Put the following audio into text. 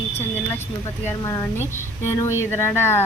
చెందిన లక్ష్మీపతి గారి మనవన్ని. నేను ఈదరాడ.